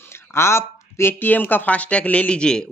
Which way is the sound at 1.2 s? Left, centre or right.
Left.